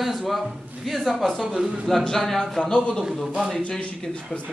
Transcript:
Węzła dwie zapasowe rury dla grzania dla nowo dobudowanej części kiedyś perspektywy.